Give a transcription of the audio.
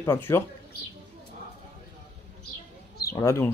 Peinture. Voilà, donc.